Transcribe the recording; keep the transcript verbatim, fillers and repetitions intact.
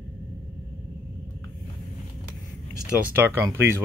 Still stuck on please wait.